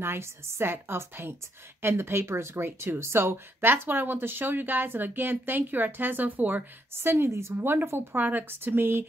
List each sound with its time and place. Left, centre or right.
0.0 s speech: right
7.0 s a woman's voice: right